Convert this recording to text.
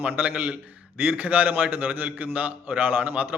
മണ്ഡലങ്ങളിൽ ദീർഘകാലമായിട്ട് നിറഞ്ഞു നിൽക്കുന്ന ഒരാളാണ്.